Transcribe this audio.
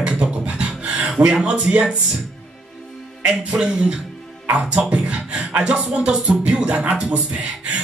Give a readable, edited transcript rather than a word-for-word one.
We are not yet entering our topic. I just want us to build an atmosphere.